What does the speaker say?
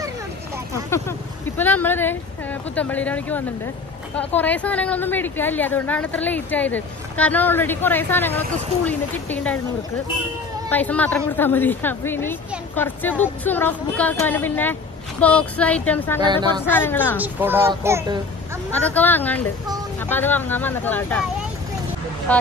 ഇപ്പൊ നമ്മളത് പുത്തമ്പള്ളിയുടെ അവിടേക്ക് വന്നിട്ടുണ്ട്. കൊറേ സാധനങ്ങളൊന്നും മേടിക്കാനില്ല, അതുകൊണ്ടാണ് ഇത്ര ലേറ്റ് ആയത്. കാരണം ഓൾറെഡി കൊറേ സാധനങ്ങളൊക്കെ സ്കൂളിൽ നിന്ന് കിട്ടിയിട്ടുണ്ടായിരുന്നു ഇവർക്ക്. പൈസ മാത്രം കൊടുത്താൽ മതി. അപ്പൊ ഇനി കുറച്ച് ബുക്സും റഫ് ബുക്ക് ആക്കാനും പിന്നെ ബോക്സ് ഐറ്റംസ് അങ്ങനത്തെ കുറച്ച് സാധനങ്ങളാ, അതൊക്കെ വാങ്ങാണ്ട്. അപ്പൊ അത് വാങ്ങാൻ വന്നിട്ടുള്ള കേട്ടോ.